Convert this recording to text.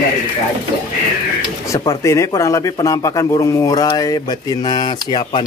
Seperti ini kurang lebih penampakan burung murai betina siapan.